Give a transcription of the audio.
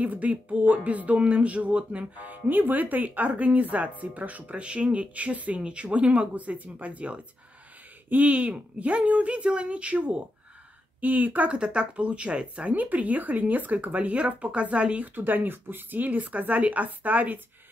Ливды по бездомным животным, ни в этой организации, прошу прощения, часы, ничего не могу с этим поделать. И я не увидела ничего. И как это так получается? Они приехали, несколько вольеров показали, их туда не впустили, сказали оставить.